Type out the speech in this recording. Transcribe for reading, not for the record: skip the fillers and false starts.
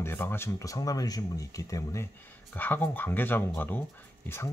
내방하시면 또 상담해 주신 분이 있기 때문에 그 학원 관계자분과도 이